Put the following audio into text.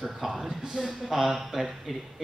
But it